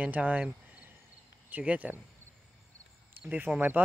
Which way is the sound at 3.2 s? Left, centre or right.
Right.